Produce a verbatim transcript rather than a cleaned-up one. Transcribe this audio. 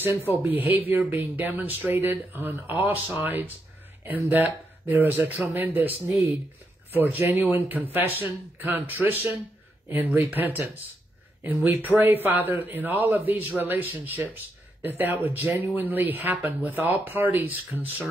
Sinful behavior being demonstrated on all sides, and that there is a tremendous need for genuine confession, contrition, and repentance. And we pray, Father, in all of these relationships, that that would genuinely happen with all parties concerned.